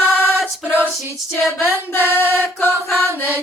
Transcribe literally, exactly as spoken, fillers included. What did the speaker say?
Prosić cię będę, kochane.